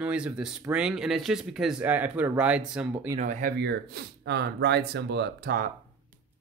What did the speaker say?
Noise of the spring, and it's just because I put a ride cymbal, you know, a heavier ride cymbal up top.